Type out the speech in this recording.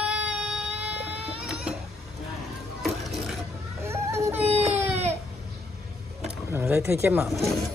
Đâyធ្វើចេះមក។